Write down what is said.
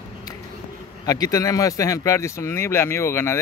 Aquí tenemos este ejemplar disponible, amigo ganadero.